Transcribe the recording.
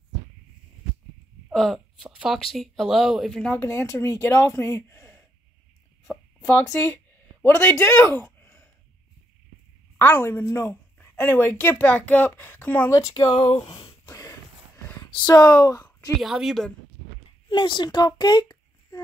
Foxy, hello? If you're not gonna answer me, get off me. Foxy, what do they do? I don't even know. Anyway, get back up. Come on, let's go. So, Chica, how have you been? Missing Cupcake?